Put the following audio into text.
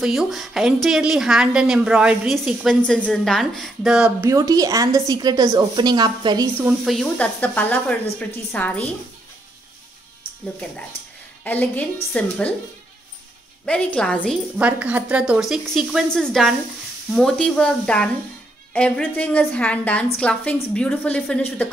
For you, entirely hand and embroidery sequences and done. The beauty and the secret is opening up very soon for you. That's the palla for this pretty sari. Look at that. Elegant, simple, very classy. Work ಹತ್ರ ತೋರಿಸಿ. Sequence is done, moti work done, everything is hand done. Scuffings beautifully finished with the